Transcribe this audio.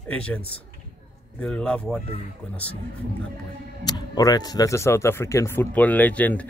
Agents, they love what they're gonna see from that boy. All right, that's a South African football legend.